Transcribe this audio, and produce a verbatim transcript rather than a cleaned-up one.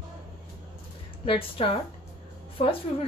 Let's start. First we will